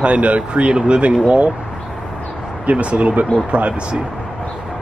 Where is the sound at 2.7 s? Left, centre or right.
Right.